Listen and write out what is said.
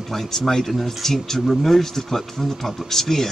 Complaints made in an attempt to remove the clip from the public sphere.